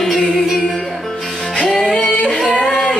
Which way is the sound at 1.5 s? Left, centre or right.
Centre.